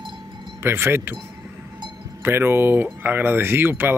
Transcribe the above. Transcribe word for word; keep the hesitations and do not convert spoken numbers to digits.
Perfecto. Pero agradecido para la.